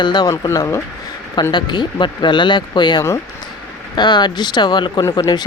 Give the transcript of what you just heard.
వెళ్దాం అనుకున్నాము పండక్కి, బట్ వెళ్ళలేకపోయాము. అడ్జస్ట్ అవ్వాలి కొన్ని కొన్ని విషయాలు.